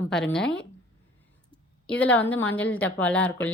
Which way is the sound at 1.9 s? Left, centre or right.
Centre.